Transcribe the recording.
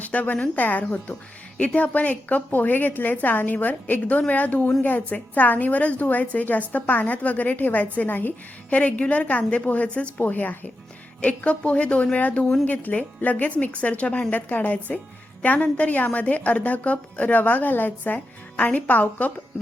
नाश्ता बनून तयार होतो. इथे आपण 1 कप पोहे घेतले. चाळणीवर 1-2 वेळा धुवून घ्यायचे. चाळणीवरच धुवायचे, जास्त पाण्यात वगैरे ठेवायचे नाही. हे रेग्युलर कांदे पोहेचेच पोहे आहे. 1 कप पोहे 2 वेळा धुवून घेतले, लगेच मिक्सरच्या भांड्यात काढायचे. त्यानंतर यामध्ये अर्धा कप रवा घालायचा आहे आणि पाव कप.